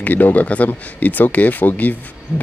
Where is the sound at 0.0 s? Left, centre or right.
Left.